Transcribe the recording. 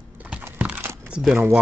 It's been a while.